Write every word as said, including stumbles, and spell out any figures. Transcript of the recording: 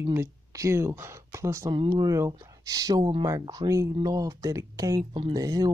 To chill. Plus I'm real, showing my green off that it came from the hill.